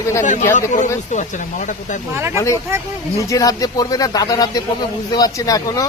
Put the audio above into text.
না, নিজে হাত দিয়ে পড়বে। বুঝতে পারছে না মালাটা কোথায় পড়বে। মানে নিজের হাত দিয়ে পড়বে না দাদার হাত দিয়ে পড়বে বুঝতে পারছে না এখনো।